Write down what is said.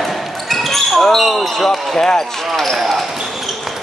Oh, drop catch.